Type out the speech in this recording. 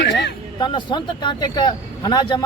ತನ್ನ ಸ್ವಂತ ಖಾತೆಗೆ ಹಣ ಜಮಾ.